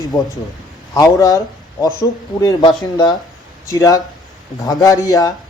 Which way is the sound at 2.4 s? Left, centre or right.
Centre.